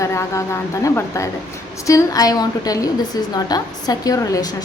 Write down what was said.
ಆಗಾಗ ಅಂತಲೇ ಬರ್ತಾ ಇದೆ. Still, I want to tell you, this is not a secure relationship.